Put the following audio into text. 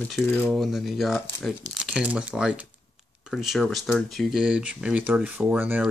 Material, and then you got, it came with like, pretty sure it was 32 gauge, maybe 34 in there.